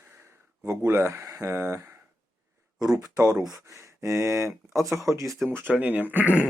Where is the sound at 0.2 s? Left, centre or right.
Right.